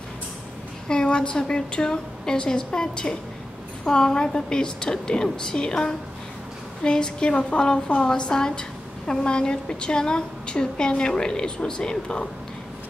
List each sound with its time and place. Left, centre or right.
0.8 s a woman's voice: centre